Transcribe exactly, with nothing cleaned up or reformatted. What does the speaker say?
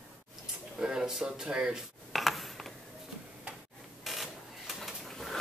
Man, I'm so tired.